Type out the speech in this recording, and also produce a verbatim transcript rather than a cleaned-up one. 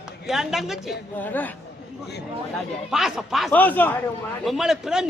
என் தங்கச்சி. பாசம் பாசம். பாசம். உம்மளை இப்பதான்.